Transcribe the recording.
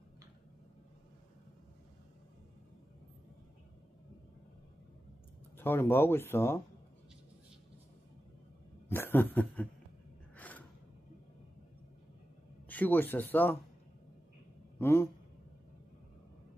서울이 뭐 하고 있어? 쉬고 있었어? 응?